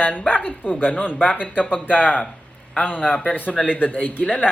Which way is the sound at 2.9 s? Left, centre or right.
Centre.